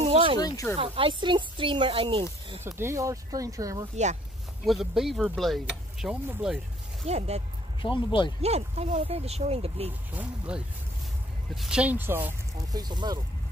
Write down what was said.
It's a string trimmer. I string trimmer, I mean. It's a DR string trimmer. Yeah. With a beaver blade. Show them the blade. Yeah, that. Show them the blade. Yeah, I'm already showing the blade. Show them the blade. It's a chainsaw on a piece of metal.